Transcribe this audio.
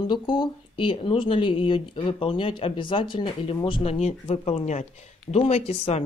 Дуку и нужно ли ее выполнять обязательно или можно не выполнять. Думайте сами.